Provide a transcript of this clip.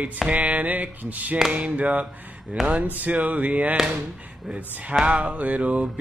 Satanic and chained up, and until the end, that's how it'll be.